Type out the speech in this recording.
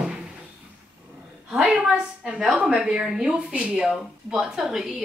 Hoi jongens en welkom bij weer een nieuwe video. Batterie.